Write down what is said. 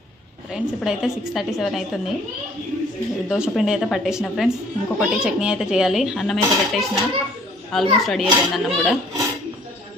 Friends, ఇప్పుడైతే 6:37 అవుతుంది. దోశ పిండి అయితే పట్టేసిన ఫ్రెండ్స్. ఇంకొకటి చట్నీ అయితే చేయాలి. అన్నం అయితే పెట్టేసిన, ఆల్మోస్ట్ రెడీ అయిపోయింది అన్నం కూడా.